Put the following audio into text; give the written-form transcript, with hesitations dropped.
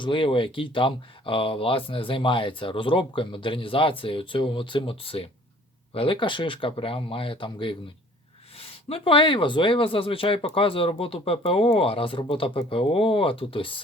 Можливо, який там, власне, займається розробкою, модернізацією, цим оцим. Велика шишка прям має там гигнуть. Ну і по Ейвазу. Ейваз зазвичай показує роботу ППО, а раз робота ППО, а тут ось.